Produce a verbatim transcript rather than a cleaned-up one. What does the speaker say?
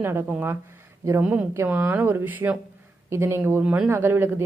நடக்குங்க. இது ரொம்ப முக்கியமான ஒரு விஷயம். இதை நீங்கள் ஒரு மண் அகல் விளக்கு.